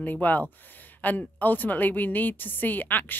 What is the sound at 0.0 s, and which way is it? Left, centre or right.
A woman's voice, left.